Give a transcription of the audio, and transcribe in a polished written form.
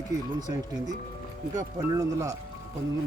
Loan sanction అయింది. ఇంకా 1219.